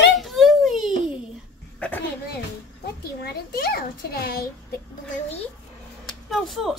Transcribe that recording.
Bluey! Hey, Bluey, what do you want to do today, Bluey? No, first.